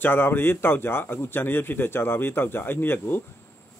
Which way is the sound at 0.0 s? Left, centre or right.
Left.